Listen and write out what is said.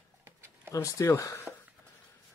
I'm still